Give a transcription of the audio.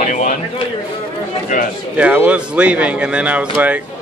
21. Good. Yeah, I was leaving, and then I was like,